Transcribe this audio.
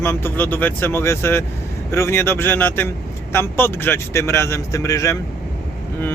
Mam tu w lodóweczce, mogę sobie równie dobrze na tym tam podgrzać w tym razem z tym ryżem.